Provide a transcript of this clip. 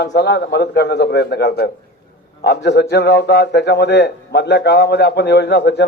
माणसाला मदत करण्याचा प्रयत्न करतायत. आमचे सचिन राऊत आज त्याच्यामध्ये मधल्या काळामध्ये आपण योजना सचिन.